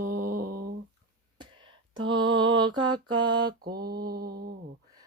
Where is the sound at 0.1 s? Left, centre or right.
Right.